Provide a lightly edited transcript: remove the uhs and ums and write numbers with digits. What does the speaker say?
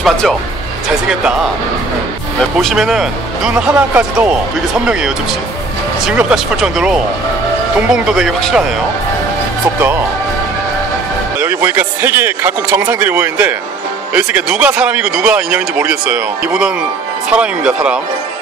맞죠? 잘생겼다. 네, 보시면은 눈 하나까지도 되게 선명해요. 좀 징그럽다 싶을 정도로 동공도 되게 확실하네요. 무섭다. 여기 보니까 세계 각국 정상들이 모여있는데 여기 있으니까 누가 사람이고 누가 인형인지 모르겠어요. 이분은 사람입니다, 사람.